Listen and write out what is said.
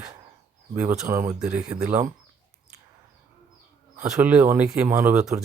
বিবেচনার মধ্যে রেখে দিলাম। আসলে অনেকেই মানবেতর।